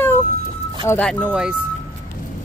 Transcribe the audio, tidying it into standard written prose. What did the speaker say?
Oh, that noise.